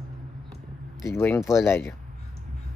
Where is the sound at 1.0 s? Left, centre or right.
Centre.